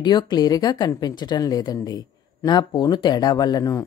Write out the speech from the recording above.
Video క్లియర్గా కనిపించటం లేదండి, నా ఫోను తేడా వల్లను.